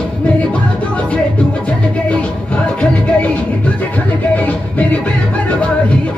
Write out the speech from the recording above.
मेरी बातों से तू जल गई, हाँ खल गई, तुझे खल गई मेरी बेपरवाही।